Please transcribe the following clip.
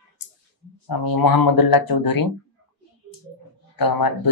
আমি মোহাম্মদুল্লাহ চৌধুরী। তো আমার